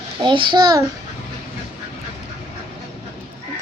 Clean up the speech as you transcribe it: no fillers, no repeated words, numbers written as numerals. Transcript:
এসো।